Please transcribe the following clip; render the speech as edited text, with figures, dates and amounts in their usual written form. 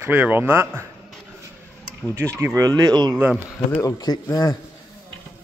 Clear on that. We'll just give her a little kick there.